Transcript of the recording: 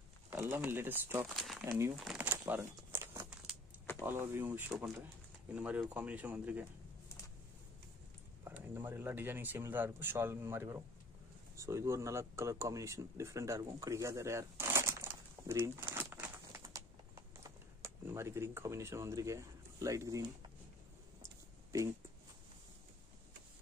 எல்லாமே latest stock and new. பாருங்கள், all over view உங்களுக்கு ஷோ பண்ணுறேன். இந்த மாதிரி ஒரு காம்பினேஷன் வந்திருக்கு பாருங்கள். இந்த மாதிரி எல்லா டிசைனிங் சிமிலராக இருக்கும். ஷால் இந்த மாதிரி வரும். ஸோ இது ஒரு நல்ல கலர் காம்பினேஷன், டிஃப்ரெண்ட்டாக இருக்கும், கிடைக்காத ரேர். க்ரீன், இந்த மாதிரி க்ரீன் காம்பினேஷன் வந்திருக்கு. Light green, pink.